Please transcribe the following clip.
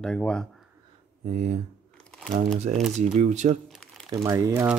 Daiwa. Thì Giang sẽ review trước cái máy.